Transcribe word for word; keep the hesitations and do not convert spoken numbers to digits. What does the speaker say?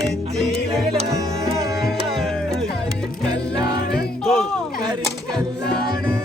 കരിങ്കല്ലാണ്, കരിങ്കല്ലാണ്.